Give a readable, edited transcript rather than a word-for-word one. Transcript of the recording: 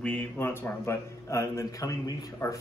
Well, not tomorrow, but in the coming week, our